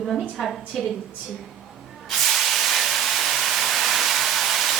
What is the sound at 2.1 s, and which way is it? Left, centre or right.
Hiss, centre.